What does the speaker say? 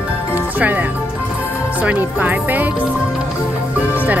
Let's try that. So I need 5 bags instead